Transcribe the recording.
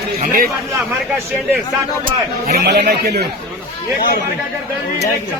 थांबे. मार्का शेंडे 60 रुपये. अरे, मला नाही केलं. एक मार्का कर दळवी. एक.